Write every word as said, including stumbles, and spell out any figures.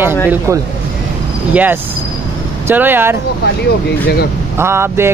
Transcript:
बिल्कुल, यस। चलो यार। वो खाली हो गई जगह। हाँ, आप देख।